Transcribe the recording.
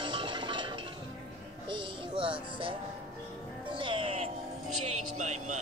Here you are, sir. Nah, changed my mind.